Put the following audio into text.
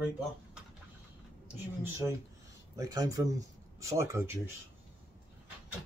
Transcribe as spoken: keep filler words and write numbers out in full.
Reaper, as you can see, they came from Psycho Juice.